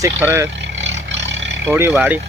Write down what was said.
ખરે થોડી વાડી.